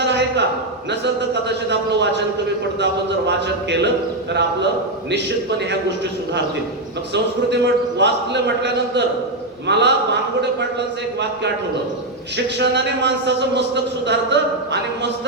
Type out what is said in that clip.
आहे का? नसेल तर कदाचित आपलं वाचन कमी पडतं. आपण जर वाचन केलं तर आपलं निश्चितपणे ह्या गोष्टी सुधारतील. मग संस्कृती वाचलं म्हटल्यानंतर मला बानगुडे पाटलांचं एक वाक्य आठवलं, शिक्षणाने माणसाचं मस्तक सुधारतं आणि मस्तक.